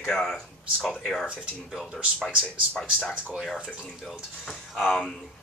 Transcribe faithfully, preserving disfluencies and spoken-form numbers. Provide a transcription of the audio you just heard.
Uh, it's called A R fifteen build, or Spike's, Spike's Tactical A R fifteen build. Um,